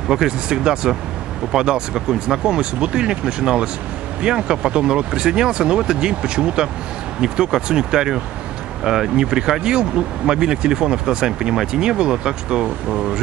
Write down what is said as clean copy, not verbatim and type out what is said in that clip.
В окрестностях Даса попадался какой-нибудь знакомый собутыльник, начиналась пьянка, потом народ присоединялся, но в этот день почему-то никто к отцу Нектарию не приходил. Ну, мобильных телефонов, тогда, сами понимаете, не было, так что